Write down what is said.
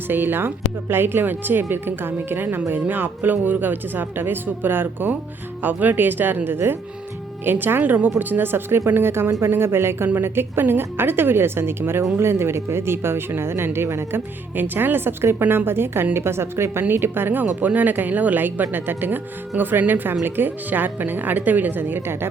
செய்யலாம். இப்போ ப்ளைட்டில் வச்சு எப்படி இருக்குன்னு காமிக்கிறேன். நம்ம எதுவுமே அப்பளம் ஊறுகாய் வச்சு சாப்பிட்டாவே சூப்பராக இருக்கும். அவ்வளோ டேஸ்ட்டாக இருந்தது. என் சேனல் ரொம்ப பிடிச்சிருந்தா சப்ஸ்கிரைப் பண்ணுங்கள், கமெண்ட் பண்ணுங்கள், பெல் ஐக்கான் பண்ண கிளிக் பண்ணுங்கள். அடுத்த வீடியோவில் சந்திக்கும் வரை உங்களை இந்த விடைபெறுவது தீபா விஸ்வநாதன். நன்றி, வணக்கம். என் சேனலை சப்ஸ்கிரைப் பண்ணாமல் பார்த்தீங்கன்னா கண்டிப்பாக சப்ஸ்கிரைப் பண்ணிட்டு பாருங்கள். உங்கள் பொண்ணான கையில் ஒரு லைக் பட்டனை தட்டுங்க. உங்கள் ஃப்ரெண்ட் அண்ட் ஃபேமிலிக்கு ஷேர் பண்ணுங்கள். அடுத்த வீடியோ சந்திக்கிறேன். டாட்டா.